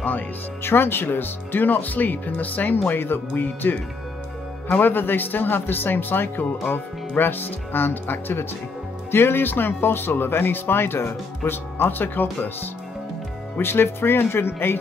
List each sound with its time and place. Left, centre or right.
0.7 s speech: left
2.9 s speech: left
9.1 s speech: left
13.6 s speech: left